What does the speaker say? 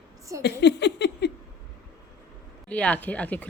ये आँखें आँखें।